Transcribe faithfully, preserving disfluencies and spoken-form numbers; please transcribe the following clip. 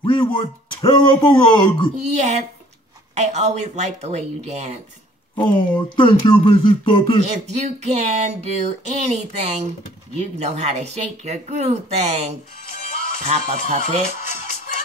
We would tear up a rug. Yes, I always like the way you dance. Oh, thank you, Missus Puppet. If you can do anything, you know how to shake your groove thing, Papa Puppet.